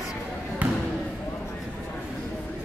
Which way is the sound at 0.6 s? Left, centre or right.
Centre.